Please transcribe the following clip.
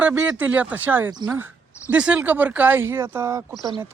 बी येतील आता शाळेत ना, दिसेल का बरं काय हे आता कुठं?